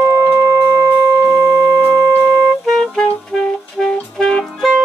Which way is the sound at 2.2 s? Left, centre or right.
Centre.